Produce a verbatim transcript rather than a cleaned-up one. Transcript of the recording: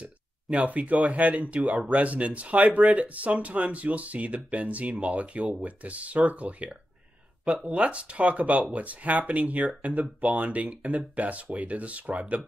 Now, if we go ahead and do a resonance hybrid, sometimes you'll see the benzene molecule with this circle here. But let's talk about what's happening here and the bonding and the best way to describe the